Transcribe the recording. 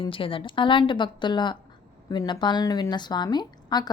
అలాంటి భక్తుల విన్నపాలను విన్న స్వామి ఆ.